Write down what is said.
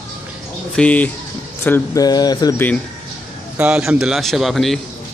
في الفلبين. فالحمد لله الشباب هني.